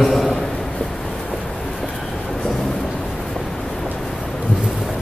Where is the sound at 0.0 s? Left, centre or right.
Centre.